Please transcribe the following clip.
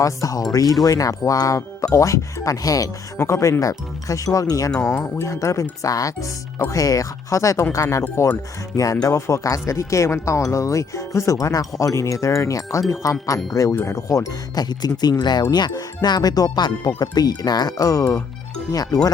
Sorry ด้วยนะ เพราะว่า โอ๊ย ปั่นแหก มันก็เป็นแบบแค่ช่วงนี้อะเนาะ อุ้ยฮันเตอร์เป็นแจ็คโอเค เข้าใจตรงกันนะทุกคน งั้นเรามาโฟกัสกันที่เกมมันต่อเลย รู้สึกว่านาง coordinator เนี่ยก็มีความปั่นเร็วอยู่นะทุกคน แต่ที่จริง ๆ แล้วเนี่ย นางเป็นตัวปั่นปกตินะ เออ เนี่ยหรือว่า